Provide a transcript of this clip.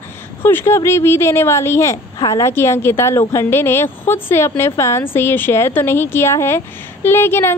खुशखबरी भी देने वाली हैं। हालांकि अंकिता लोखंडे ने खुद से अपने फैंस से ये शेयर तो नहीं किया है, लेकिन।